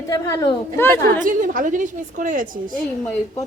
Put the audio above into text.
ভালো। ভালো জিনিস মিস করে গেছিস। এই।